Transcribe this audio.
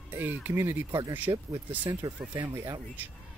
A community partnership with the Center for Family Outreach.